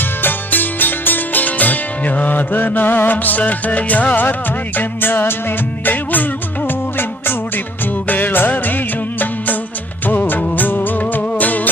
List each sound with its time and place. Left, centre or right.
0.2 s music: left
8.0 s music: left
10.1 s music of bollywood: left
11.1 s music: left